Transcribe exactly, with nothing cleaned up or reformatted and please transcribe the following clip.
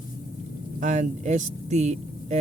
And S T.